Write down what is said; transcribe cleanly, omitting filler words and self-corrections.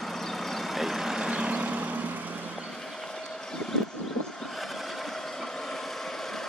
Nej.